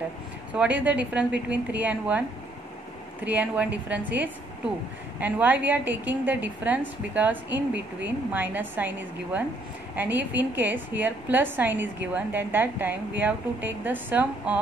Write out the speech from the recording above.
So what is the difference between 3 and 1? 3 and 1 difference is 2. And why we are taking the difference? Because in between minus sign is given, and if in case here plus sign is given, then that time we have to take the sum.